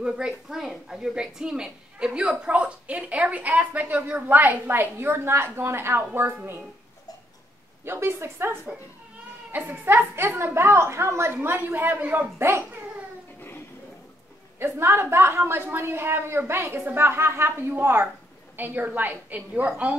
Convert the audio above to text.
A great friend? Are you a great teammate? If you approach in every aspect of your life like you're not going to outwork me, you'll be successful. And success isn't about how much money you have in your bank. It's not about how much money you have in your bank. It's about how happy you are in your life, in your own.